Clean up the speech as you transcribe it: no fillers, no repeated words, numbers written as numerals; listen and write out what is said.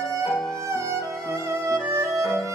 (no speech)